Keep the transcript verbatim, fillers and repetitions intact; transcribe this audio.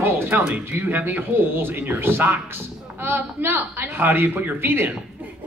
Holes, tell me, do you have any holes in your socks? Uh, no. I don't. How do you put your feet in?